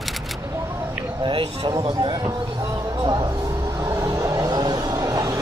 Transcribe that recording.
에이, 잘못 왔네.